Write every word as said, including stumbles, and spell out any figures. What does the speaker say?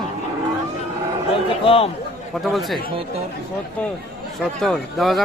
বলছে কম। কত বলছে? সত্তর। সত্তর। সত্তর দেওয়া যাবে।